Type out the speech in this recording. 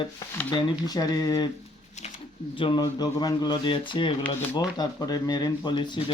বেনিফিশিয়ারির জন্য ডকুমেন্টগুলো দিয়েছি, এগুলো দেবো। তারপরে মেরিন পলিসি।